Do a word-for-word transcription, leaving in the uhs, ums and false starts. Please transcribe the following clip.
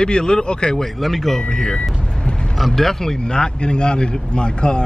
Maybe a little, okay, wait, let me go over here. I'm definitely not getting out of my car.